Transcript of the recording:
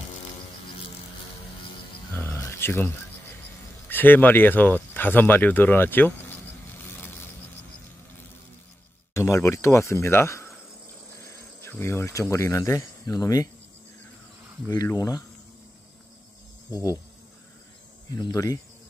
지금 3마리에서 5마리로 늘어났죠? 말벌이 또 왔습니다. 저기 얼쩡거리는데 이놈이 왜 일로 오나? 오, 이놈들이.